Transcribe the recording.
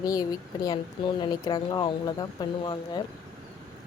Evict பண்ணி அனுப்பணும்னு நினைக்கிறாங்களோ அவங்கள தான் பண்ணுவாங்க.